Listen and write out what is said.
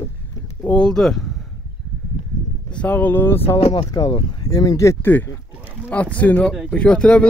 Oldu. Sağ olun, salamat qalın. Emin getdi. At suyunu götürə bilər.